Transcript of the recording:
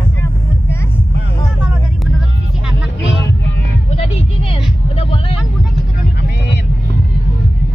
Enggak, kalau dari menurut sisi anak nih. Udah diizinin, udah boleh. Kan Bunda ngikutin. Amin.